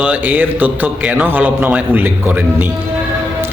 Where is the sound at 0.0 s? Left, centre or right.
Centre.